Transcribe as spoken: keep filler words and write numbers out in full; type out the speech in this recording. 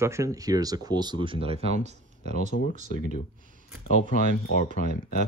Here's a cool solution that I found that also works. So you can do L prime, R prime, F.